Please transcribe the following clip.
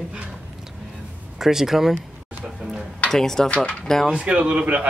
Chris, you coming? Taking stuff up, down. Just get a little bit of.